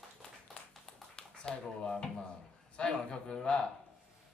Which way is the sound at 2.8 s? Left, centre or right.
Left.